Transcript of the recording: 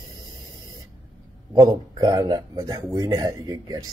Qodobkaana madaxweynaha iga gaadhsi.